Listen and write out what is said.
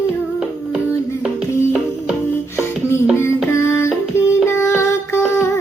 ಓ ನದಿ, ನಿನಗಾಗಿ ನಾ.